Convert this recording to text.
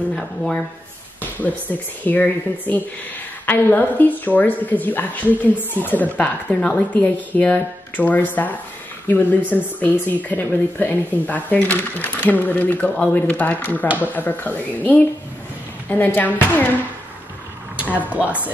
And I have more lipsticks here, you can see. I love these drawers because you actually can see to the back. They're not like the IKEA drawers that you would lose some space so you couldn't really put anything back there. You can literally go all the way to the back and grab whatever color you need. And then down here, I have glosses.